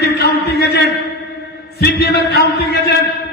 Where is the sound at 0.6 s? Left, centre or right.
Left.